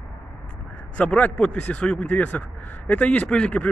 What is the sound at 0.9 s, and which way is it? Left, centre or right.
A man's voice, left.